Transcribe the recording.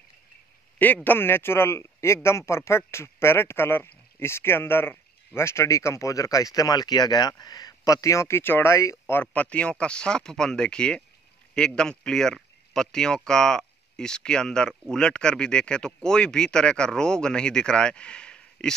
एकदम नेचुरल, एकदम perfect parrot colour इसके अंदर वेस्ट डिकम्पोजर का इस्तेमाल किया गया। पत्तियों की चौड़ाई और पत्तियों का साफपन देखिए, एकदम क्लियर। पत्तियों का इसके अंदर उलट कर भी देखें तो कोई भी तरह का रोग नहीं दिख रहा है।